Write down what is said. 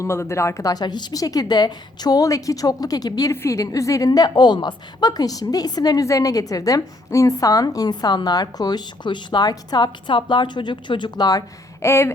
Olmalıdır arkadaşlar. Hiçbir şekilde çoğul eki, çokluk eki bir fiilin üzerinde olmaz. Bakın şimdi isimlerin üzerine getirdim. İnsan, insanlar, kuş, kuşlar, kitap, kitaplar, çocuk, çocuklar, ev,